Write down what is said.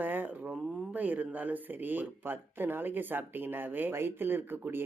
ரொம்ப இருந்தாலும் சரி, ஒரு 10 நாளைக்கு சாப்பிட்டீங்கன்னாவே வயிற்றுல இருக்கக்கூடிய